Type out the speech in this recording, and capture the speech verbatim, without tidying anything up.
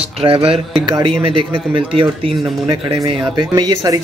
Driver, एक गाड़ी हमें देखने को मिलती है और तीन नमूने खड़े हुए हैं यहाँ पे। हमें ये सारी।